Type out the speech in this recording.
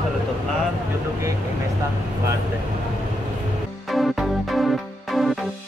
A retornar, yo creo que en esta parte.